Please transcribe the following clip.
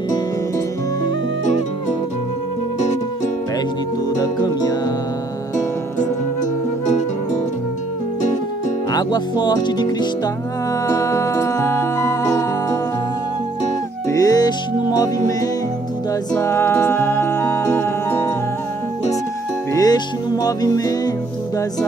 Pés de toda caminhada, água forte de cristal, peixe no movimento das águas, peixe no movimento das